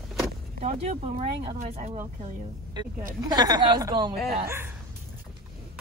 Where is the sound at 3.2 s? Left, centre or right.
Centre.